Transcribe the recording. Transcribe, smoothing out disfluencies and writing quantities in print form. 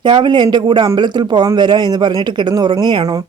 രാവിലെ എന്റെ കൂടെ അമ്പലത്തിൽ പോകാൻ വരാം എന്ന് പറഞ്ഞിട്ട് കിടന്നുറങ്ങുകയാണോ?